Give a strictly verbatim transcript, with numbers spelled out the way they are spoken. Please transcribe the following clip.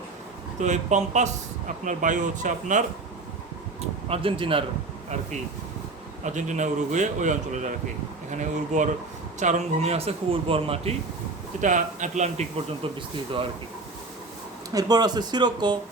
তো এই পম্পাস আপনার বায়ু হচ্ছে আপনার আর্জেন্টিনার আর কি, আর্জেন্টিনা, উরুগুয়ে ওই অঞ্চলের আর কি। এখানে উর্বর চারণভূমি আছে, খুব উর্বর মাটি, যেটা আটলান্টিক পর্যন্ত বিস্তৃত আর কি। এরপর আছে সিরোকো।